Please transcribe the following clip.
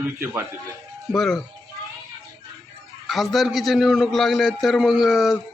विखे पाटील आहे. बरं, खासदारकीची निवडणूक लागली आहे तर मग.